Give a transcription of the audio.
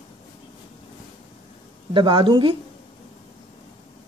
दबा दूंगी।